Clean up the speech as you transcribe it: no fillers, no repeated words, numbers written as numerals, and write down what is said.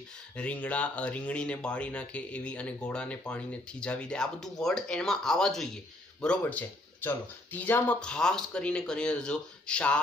રીંગણીને બાળી નાખે એવી અને ઘોડાને પાણીને થીજાવી દે. આ બધું વર્ડ એમાં આવવા જોઈએ, બરોબર છે? ચલો, ત્રીજામાં ખાસ કરીને કરી દેજો.